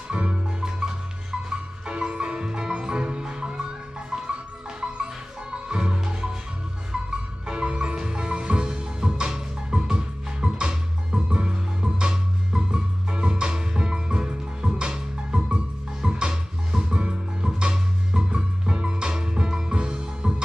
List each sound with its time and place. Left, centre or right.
0.1 s music: right